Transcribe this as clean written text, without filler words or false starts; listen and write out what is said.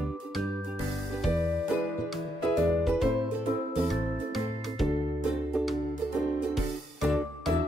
(no speech)